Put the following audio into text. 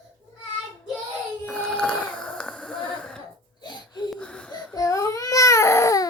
엄마.